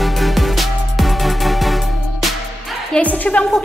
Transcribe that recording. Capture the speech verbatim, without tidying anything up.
E aí, se tiver um pouquinho